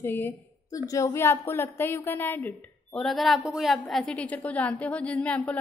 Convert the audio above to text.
चाहिए। तो जो भी आपको लगता है you can add it. और अगर आपको कोई आप ऐसी टीचर को जानते हो जिनमें आपको।